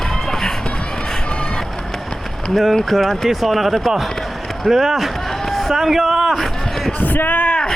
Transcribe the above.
1คือร้านที่2นะครับทุกคนเหลือ3กิโล เช่。